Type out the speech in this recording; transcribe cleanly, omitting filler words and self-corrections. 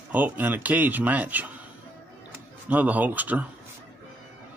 Hulk in a cage match. Another Hulkster.